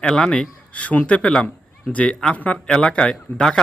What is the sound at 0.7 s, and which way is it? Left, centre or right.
A man's voice, left.